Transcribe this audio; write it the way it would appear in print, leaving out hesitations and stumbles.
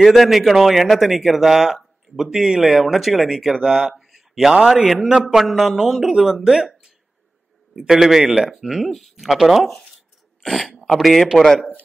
எதை நீக்கணும்? எண்ணத்தை நீக்கிறதா, புத்தியில உணர்ச்சிகளை நீக்கிறதா, யார் என்ன பண்ணணும்ன்றது வந்து தெளிவே இல்லை. அப்புறம் அப்படியே போறார்.